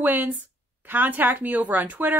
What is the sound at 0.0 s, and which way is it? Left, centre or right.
Speech, right.